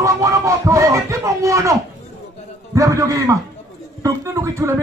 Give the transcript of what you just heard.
Ng'wono motho. Gitimo ng'wono. Riembo jogima. Dong neno kichula.